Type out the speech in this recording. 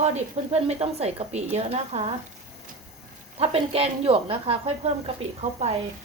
ดิบเพื่อนๆไม่ต้องใส่กะปิเยอะนะคะ ถ้าเป็นแกงหยวกนะคะ ค่อยเพิ่มกะปิเข้าไป